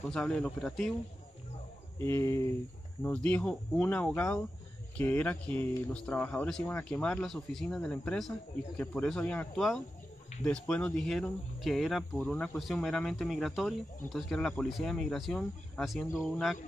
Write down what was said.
Responsable del operativo. Nos dijo un abogado que era que los trabajadores iban a quemar las oficinas de la empresa y que por eso habían actuado. Después nos dijeron que era por una cuestión meramente migratoria, entonces que era la policía de migración haciendo un acto.